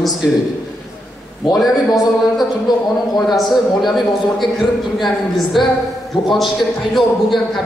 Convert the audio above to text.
Kerak. Moliyaviy bozorlarda tillo qonun qoidasi: moliyaviy bozorga kirib turganingizda yo'qotishga tayyor bo'lgan.